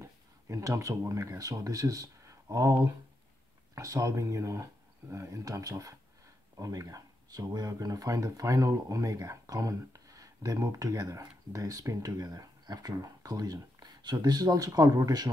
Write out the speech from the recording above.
In terms of omega. So this is all solving, in terms of omega. So we are going to find the final omega common. They move together, they spin together after collision. So this is also called rotational.